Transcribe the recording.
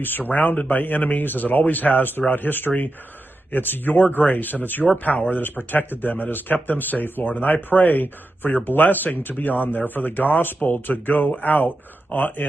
Surrounded by enemies, as it always has throughout history. It's your grace and it's your power that has protected them and has kept them safe, Lord. And I pray for your blessing to be on there, for the gospel to go out.